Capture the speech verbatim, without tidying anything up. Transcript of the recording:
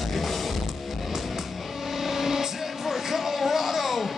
Denver, Colorado.